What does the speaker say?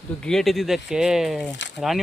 ಇದು ಗೇಟ್ ಇದ್ದಿದ್ದಕ್ಕೆ ರಾಣಿ.